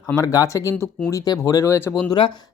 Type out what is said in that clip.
আমার গাছে কিন্তু কুঁড়িতে ভরে রয়েছে বন্ধুরা।